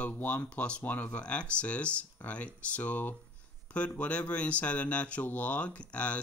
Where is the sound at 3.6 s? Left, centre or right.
Centre.